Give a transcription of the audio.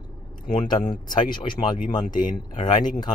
Und dann zeige ich euch mal, wie man den reinigen kann.